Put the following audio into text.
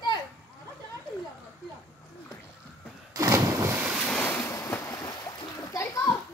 ചാടിക്കോ.